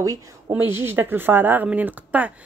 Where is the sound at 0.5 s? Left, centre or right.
Right.